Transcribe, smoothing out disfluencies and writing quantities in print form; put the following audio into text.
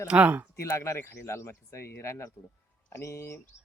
ती लागणार आहे खाली, लाल मातीचं हे राहणार थोडं आणि.